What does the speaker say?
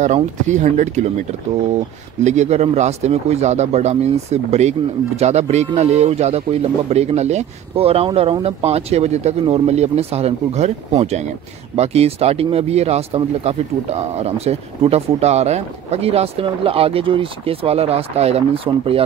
Around 300 kilometre. तो लेकिन अगर हम रास्ते में कोई ज़्यादा बड़ा मीन्स ब्रेक, ज़्यादा ब्रेक ना ले और ज़्यादा कोई लंबा ब्रेक ना ले तो अराउंड हम 5-6 बजे तक नॉर्मली अपने सहारनपुर घर पहुँच जाएंगे। बाकी स्टार्टिंग में अभी ये रास्ता मतलब काफ़ी टूटा, आराम से टूटा फूटा आ रहा है। बाकी रास्ते में मतलब आगे जो ऋषिकेश वाला रास्ता आएगा मीन्स सोनप्रयाग।